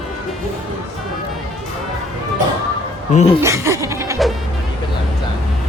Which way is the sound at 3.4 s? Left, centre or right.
Centre.